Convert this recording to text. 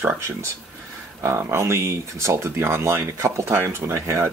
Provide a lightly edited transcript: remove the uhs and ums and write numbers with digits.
Instructions. I only consulted the online a couple times when I had